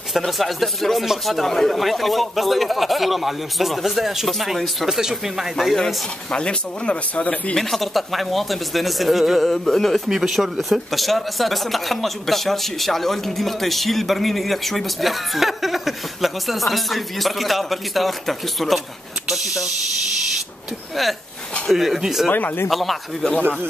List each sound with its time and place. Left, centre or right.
0.1 s speech: centre
6.3 s speech: centre
7.5 s speech: centre
10.0 s speech: centre
20.9 s speech: centre
22.3 s speech: left
22.7 s speech: centre